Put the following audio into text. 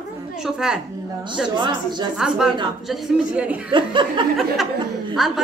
شوف ها ها البركة جات حسن من ديالي. ها.